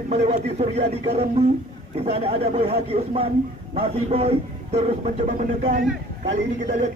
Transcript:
Melewati Suryadi Karembu. Di sana ada Boy Haki Usman, masih Boy terus mencoba menekan. Kali ini kita lihat.